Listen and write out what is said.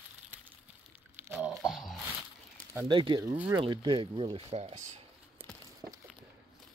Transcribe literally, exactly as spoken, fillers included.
Oh, and they get really big really fast.